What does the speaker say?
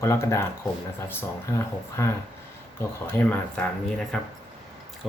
กรกฎาคมนะครับ 2565 ก็ขอให้มาตามนี้นะครับ